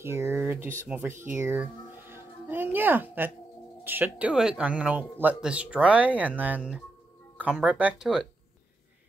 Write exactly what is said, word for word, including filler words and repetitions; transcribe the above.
Here, do some over here. And yeah, that should do it. I'm gonna let this dry and then come right back to it.